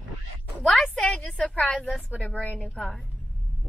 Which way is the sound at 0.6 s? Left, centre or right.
Centre.